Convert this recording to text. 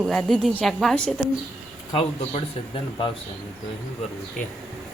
આ દૂધીનું શાક ભાવશે તમને? ખાવું તો પડશે જ, તને ભાવશે નહીં તો શું કરવું કે.